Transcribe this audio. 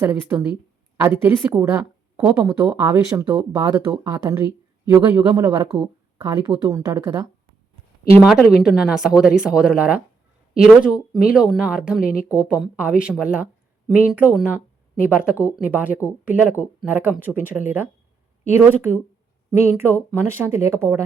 సెలవిస్తుంది. అది తెలిసి కూడా కోపముతో, ఆవేశంతో, బాధతో ఆ తండ్రి యుగ యుగముల వరకు కాలిపోతూ ఉంటాడు కదా. ఈ మాటలు వింటున్న నా సహోదరి సహోదరులారా, ఈరోజు మీలో ఉన్న అర్థం లేని కోపం, ఆవేశం వల్ల మీ ఇంట్లో ఉన్న నీ భర్తకు, నీ భార్యకు, పిల్లలకు నరకం చూపించడం లేదా? ఈ రోజుకు మీ ఇంట్లో మనశ్శాంతి లేకపోవడానికి.